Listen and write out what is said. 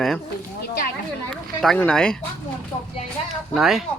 ไหน ตังค์อยู่ไหน ไหน